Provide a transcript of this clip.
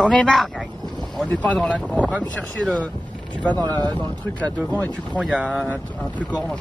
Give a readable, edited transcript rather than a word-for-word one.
J'en ai marre, Jacques. On n'est pas dans la. On va me chercher le. Tu vas dans le truc là devant et tu prends, il y a un truc orange.